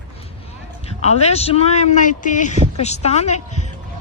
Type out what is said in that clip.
Але ж маємо знайти каштани.